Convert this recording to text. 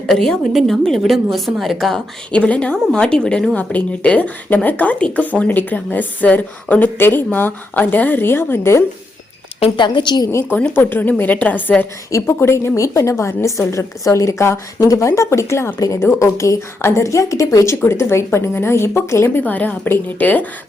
ரியா வந்து நம்மளை விட மோசமா இருக்கா, இவளை நாம மாட்டி விடணும் அப்படின்னுட்டு நம்ம கார்த்திக்கு ஃபோன் அடிக்கிறாங்க. சார் ஒன்று தெரியுமா, அந்த ரியா வந்து என் தங்கச்சி நீ கொன்று போட்டுருன்னு மிரட்டுறா சார், இப்போ கூட என்ன மீட் பண்ண வாருன்னு சொல்லியிருக்கா, நீங்கள் வந்தால் பிடிக்கலாம் அப்படின்னது. ஓகே, அந்த ரியா கிட்ட பேச்சு கொடுத்து வெயிட் பண்ணுங்கன்னா இப்போ கிளம்பி வரேன் அப்படின்னுட்டு.